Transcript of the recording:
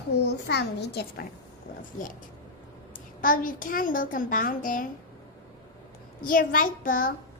Whole family to Sparkgrove yet. But we can welcome Bounder. You're right, Bo.